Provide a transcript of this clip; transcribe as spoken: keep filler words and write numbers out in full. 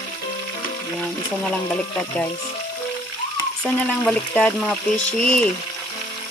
Ayan, isa na lang baliktad guys. Isa na lang baliktad mga fishy.